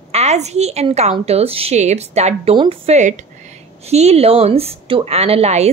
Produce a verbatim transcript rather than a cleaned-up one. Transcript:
As he encounters shapes that don't fit, he learns to analyze.